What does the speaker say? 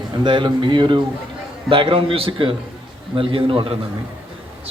എന്തായാലും ഈ ഒരു ബാക്ക്ഗ്രൗണ്ട് മ്യൂസിക് നൽകിയതിന് വളരെ നന്ദി.